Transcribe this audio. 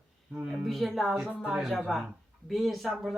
Bir şey lazım mı acaba? Getirtiyorum canım. Bir insan burada.